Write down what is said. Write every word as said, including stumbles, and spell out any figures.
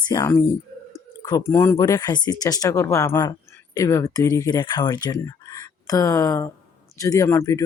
আমি খুব মন ভরে খাইছি, চেষ্টা করব আবার এভাবে তৈরি করে খাওয়ার জন্য। তো যদি আমার ভিডিও।